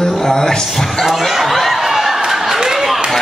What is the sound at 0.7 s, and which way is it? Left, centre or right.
Speech, centre.